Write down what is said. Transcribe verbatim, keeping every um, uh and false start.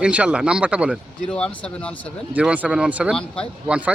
ইনশাল্লাহ। নাম্বারটা বলেন। Zero one seven one seven zero one seven one seven one five one five.